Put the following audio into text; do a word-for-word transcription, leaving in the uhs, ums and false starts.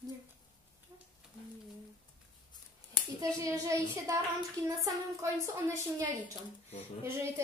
Nie. Nie. I też jeżeli się da rączki na samym końcu, one się nie liczą. Mhm. Jeżeli to